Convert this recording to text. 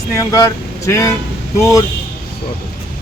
ની અંદર સિંગ, તુર.